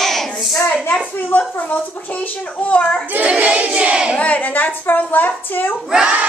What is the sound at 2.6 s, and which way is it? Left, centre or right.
Speech, left.